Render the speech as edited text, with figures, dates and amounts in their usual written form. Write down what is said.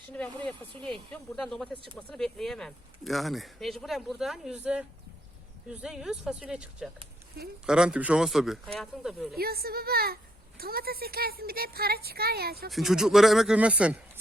Şimdi ben buraya fasulye ekiyorum. Buradan domates çıkmasını bekleyemem. Yani. Mecburen buradan %100 fasulye çıkacak. Garanti bir şey olmaz tabii. Hayatın da böyle. Yoksa baba domates ekersin bir de para çıkar ya. Çok Şimdi çocuklara emek vermezsen.